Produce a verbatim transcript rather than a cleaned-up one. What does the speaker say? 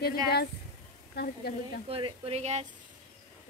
খেজুর গাছ, গাছ। কড়ই গাছ।